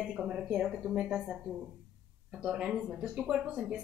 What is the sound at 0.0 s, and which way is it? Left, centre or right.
A woman's voice, centre.